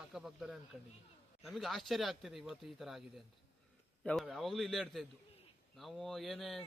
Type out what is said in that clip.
ಅಕ್ಕಪಕ್ಕದವರೇ ಅನ್ಕೊಂಡಿದ್ವಿ. ನಮಗೆ ಆಶ್ಚರ್ಯ ಆಗ್ತಿದೆ ಇವತ್ತು ಈ ಥರ ಆಗಿದೆ ಅಂತ. ನಾವು ಯಾವಾಗಲೂ ಇಲ್ಲೇ ಇರ್ತಾ ಇದ್ದು. ನಾವು ಏನೇ.